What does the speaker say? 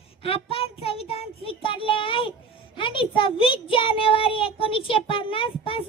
आपण संविधान स्वीकारले आहे आणि 26 जानेवारी 1950 पासून.